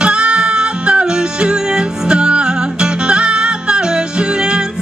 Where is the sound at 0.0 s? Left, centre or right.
Right.